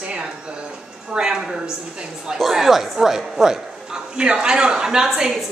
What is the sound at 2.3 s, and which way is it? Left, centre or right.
A man's voice, centre.